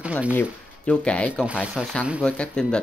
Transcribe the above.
Rất là nhiều, chưa kể còn phải so sánh với các team địch.